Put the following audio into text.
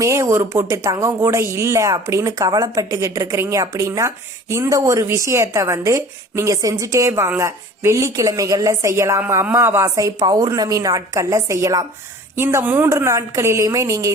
ஒரு பொட்டு தங்கம் கூட இல்லை அப்படின்னு கவலைப்பட்டுக்கிட்டு இருக்கிறீங்க அப்படின்னா இந்த ஒரு விஷயத்தை வந்து நீங்க செஞ்சுட்டே வாங்க. வெள்ளிக்கிழமைகள்ல செய்யலாம், அமாவாசை பௌர்ணமி நாட்கள்ல செய்யலாம். இந்த 3 நாட்களிலையுமே நீங்க